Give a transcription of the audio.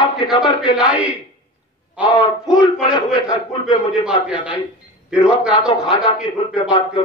आपकी कब्र पे लाई और फूल पड़े हुए थे, फूल पे मुझे बात याद आई। फिर वक्त आता ख्वाजा की फूल पे बात करूं।